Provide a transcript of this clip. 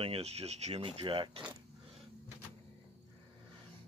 Thing is just Jimmy Jack.